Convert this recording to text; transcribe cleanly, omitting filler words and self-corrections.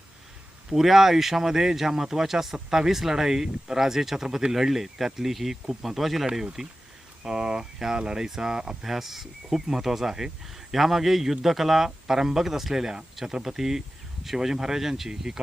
पुऱ्या आयुष्यामध्ये ज्या महत्त्वाच्या 27 लढाई राजे छत्रपती लढले, त्यातली ही खूप महत्त्वाची लढाई होती. ह्या लढाईचा अभ्यास खूप महत्त्वाचा आहे. यामागे युद्धकला पारंगत असलेल्या छत्रपती शिवाजी महाराजांची ही.